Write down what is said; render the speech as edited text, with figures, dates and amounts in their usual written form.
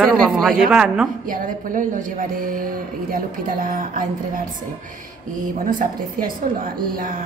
Lo vamos a llevar, ¿no? Y ahora después lo llevaré, iré al hospital a entregárselo. Y bueno, se aprecia eso, la